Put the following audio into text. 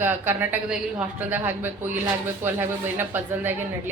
ಕರ್ನಾಟಕದಾಗ ಇಲ್ಲಿ ಹಾಸ್ಟೆಲ್ದಾಗ ಹಾಕಬೇಕು, ಇಲ್ಲಿ ಹಾಕಬೇಕು, ಅಲ್ಲಿ ಹಾಕ್ಬೇಕು, ಬರೀ ನಾ ಪಜಲ್ದಾಗೆ ನಡ್ಲಿ.